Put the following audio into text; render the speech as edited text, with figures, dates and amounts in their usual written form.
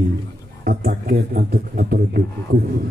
Ataken antuk aparan dukuh.